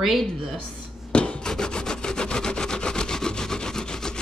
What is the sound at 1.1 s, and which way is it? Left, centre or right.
Rub, left.